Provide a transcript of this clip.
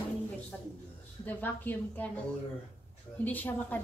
Morning, guys, but the vacuum cannot, hindi siya.